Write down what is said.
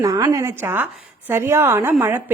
நான் நினைச்சா சரியான மழை.